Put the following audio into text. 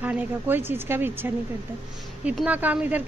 खाने का, कोई चीज़ का भी इच्छा नहीं करता। इतना काम इधर।